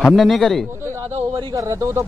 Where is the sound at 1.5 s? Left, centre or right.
Right.